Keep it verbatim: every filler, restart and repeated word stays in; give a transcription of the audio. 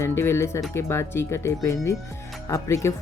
వెళ్ళేసరికి బాగా చీకటి అయిపోయింది అప్పటికే.